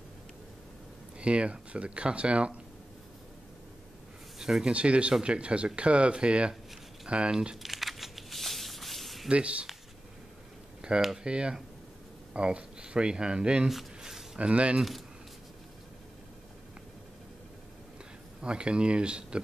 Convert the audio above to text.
Here for the cutout. So we can see this object has a curve here and this curve here. I'll freehand in, and then I can use the